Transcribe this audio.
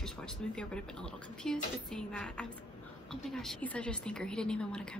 Just watched the movie, I would have been a little confused, but seeing that, I was, oh my gosh, he's such a stinker. He didn't even want to come.